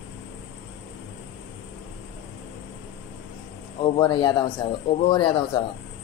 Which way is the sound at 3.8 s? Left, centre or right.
Centre.